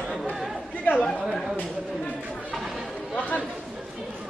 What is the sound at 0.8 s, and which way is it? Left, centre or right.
Chatter, left.